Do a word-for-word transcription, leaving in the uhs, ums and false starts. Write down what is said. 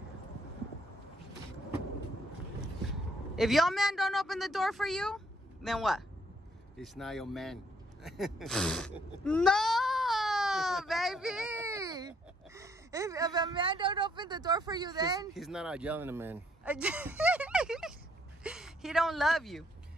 If your man don't open the door for you, then what? He's not your man. No, baby. If, if a man don't open the door for you, then he's, he's not a gentleman. He don't love you.